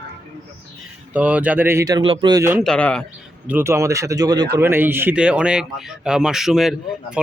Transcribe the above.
তো যাদের এই হিটারগুলো প্রয়োজন তারা দ্রুত আমাদের সাথে যোগাযোগ করবেন। এই শীতে অনেক মাশরুমের।